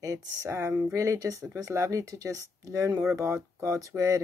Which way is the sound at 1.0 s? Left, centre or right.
Right.